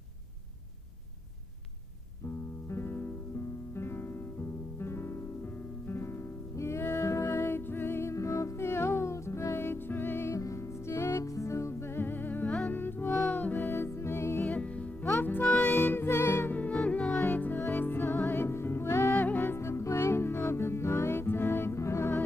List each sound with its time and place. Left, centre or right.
2.7 s music: left
6.5 s music: left
10.3 s music: left
13.7 s music: left
14.4 s music: left
16.8 s music: centre
17.2 s music: left
19.1 s music: left